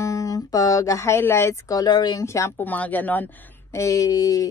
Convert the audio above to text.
Pag highlights, coloring, shampoo, mga ganon. Eh,